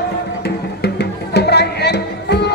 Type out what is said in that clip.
তোমরা একটু।